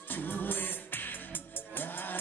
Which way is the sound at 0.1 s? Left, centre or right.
Left.